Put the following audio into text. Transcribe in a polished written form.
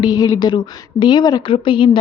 ಹೇಳಿದರು. ದೇವರ ಕೃಪೆಯಿಂದ.